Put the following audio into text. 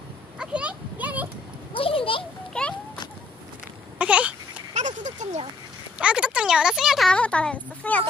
아, 그래? 미안해. 모르는데? 그래? 아, 그래? 나도 구독 좀요. 아, 구독 좀요. 나 승희한테 아무것도 안 해줬어. 승희한테.